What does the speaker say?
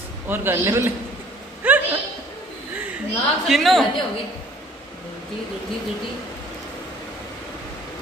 और कर ले बोले। किन्नू?